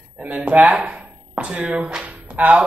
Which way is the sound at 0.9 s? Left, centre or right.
Right.